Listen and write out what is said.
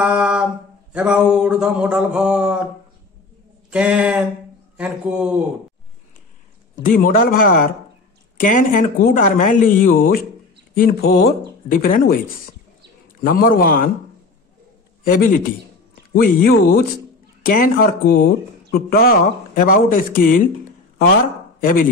About the modal verb can and could. The modal verb can and could are mainly used in four different ways. Number one, ability. We use can or could to talk about a skill or ability.